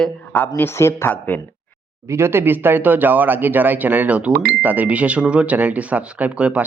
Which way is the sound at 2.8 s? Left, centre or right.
Right.